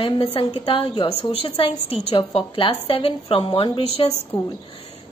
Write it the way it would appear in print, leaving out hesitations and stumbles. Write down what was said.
I am Miss Ankita, your social science teacher for class 7 from Montbretia School.